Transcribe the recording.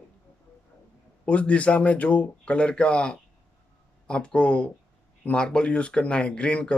उस दिशा में जो कलर का आपको मार्बल यूज करना है, ग्रीन